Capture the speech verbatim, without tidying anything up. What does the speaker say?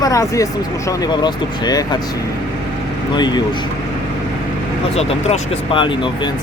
Dwa razy jestem zmuszony po prostu przejechać i no i już. No co tam, troszkę spali, no.